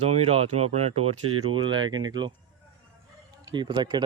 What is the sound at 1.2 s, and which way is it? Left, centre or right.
Speech, right.